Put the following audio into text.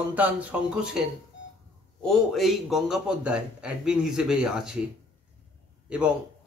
সন্তান শঙ্খ সেন ও এই গঙ্গাপদ্মায় অ্যাডমিন হিসেবে আছে এবং।